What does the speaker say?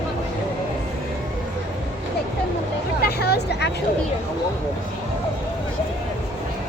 What the hell is the actual leader?